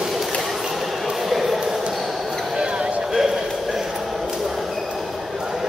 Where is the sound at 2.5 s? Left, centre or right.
Right.